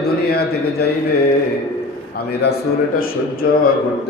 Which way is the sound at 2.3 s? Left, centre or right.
Left.